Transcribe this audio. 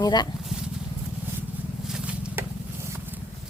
นี่ละ